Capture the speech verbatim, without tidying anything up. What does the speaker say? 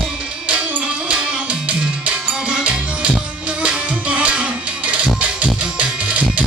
Aman, aman, aman.